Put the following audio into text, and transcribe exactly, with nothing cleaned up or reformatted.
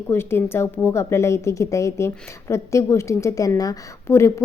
गोष्टींचा उपभोग आपल्याला इथे घेता येते. प्रत्येक गोष्टींचे त्यांना पुरेपूर.